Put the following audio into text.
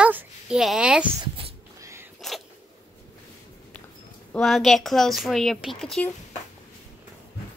Yes. Wanna get clothes for your Pikachu?